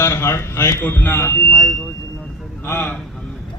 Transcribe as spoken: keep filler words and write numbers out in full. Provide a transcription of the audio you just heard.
હાઈકોર્ટના આ.